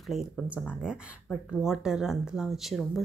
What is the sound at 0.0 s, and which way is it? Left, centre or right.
Speech, centre.